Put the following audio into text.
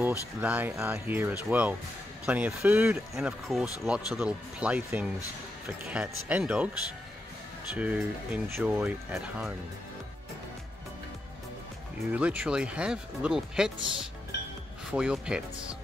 Course, they are here as well. Plenty of food and of course lots of little playthings for cats and dogs to enjoy at home. You literally have little pets for your pets.